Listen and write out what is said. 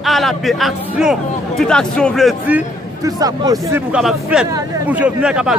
A la P, aksyon, tout aksyon vle di, tout sa k posib ou kapab fèt pou Jovenel kapab.